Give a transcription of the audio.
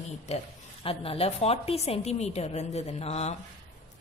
அதனால 40 சென்டிமீட்டர் இருந்ததுன்னா.